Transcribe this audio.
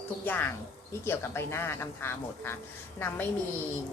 ทุกอย่างที่เกี่ยวกับใบหน้านำทาหมดค่ะนำไม่มี